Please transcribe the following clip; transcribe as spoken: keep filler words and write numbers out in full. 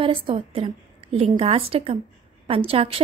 స్తోత్రం, లింగాష్టకం, పంచాక్ష.